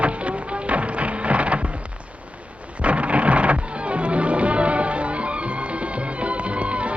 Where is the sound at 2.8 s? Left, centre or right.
Right.